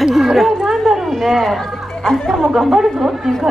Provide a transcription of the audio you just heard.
これは何だろうね。明日も頑張るぞっていう感じ。